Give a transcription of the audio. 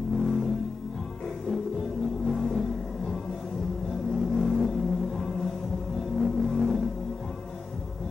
(no speech)